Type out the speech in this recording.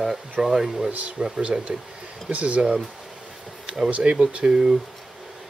Drawing was representing. This is I was able to